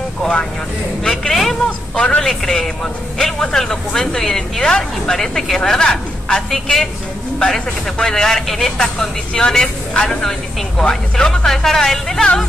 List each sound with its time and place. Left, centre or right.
0.2 s speech: left
1.3 s a sound: centre
2.0 s speech: left
2.2 s speech: centre
8.7 s speech: centre